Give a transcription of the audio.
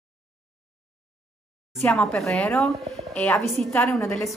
Siamo a Perrero e a visitare una delle